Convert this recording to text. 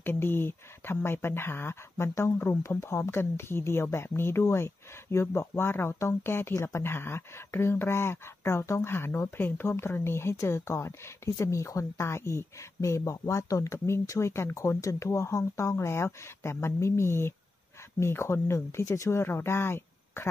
กันดี ทำไมปัญหามันต้องรุมพร้อมๆกันทีเดียวแบบนี้ด้วย ยศบอกว่าเราต้องแก้ทีละปัญหา เรื่องแรกเราต้องหาโน้ตเพลงท่วมธรณีให้เจอก่อนที่จะมีคนตายอีก เมย์บอกว่าตนกับมิ่งช่วยกันค้นจนทั่วห้องต้องแล้ว แต่มันไม่มี มีคนหนึ่งที่จะช่วยเราได้